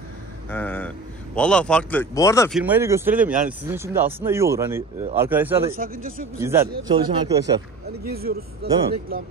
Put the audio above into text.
He. Vallahi farklı. Bu arada firmayı da gösterelim. Yani sizin için de aslında iyi olur. Hani arkadaşlar da sakıncası yok bizim izler, çalışan arkadaşlar. Hani geziyoruz. Zaten Değil mi? Reklam.